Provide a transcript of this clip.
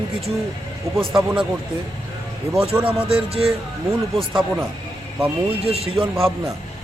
কিছু উপস্থাপনা করতে। এবছর আমাদের যে মূল উপস্থাপনা বা মূল যে সৃজন ভাবনা,